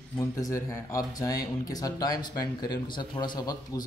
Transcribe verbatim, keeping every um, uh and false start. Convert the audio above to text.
मुंतज़िर हैं। आप जाएं, उनके साथ टाइम स्पेंड करें, उनके साथ थोड़ा सा वक्त।